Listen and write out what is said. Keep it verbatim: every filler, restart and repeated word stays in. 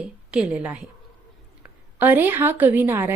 केलेला आहे. अरे हा कवी नारायण.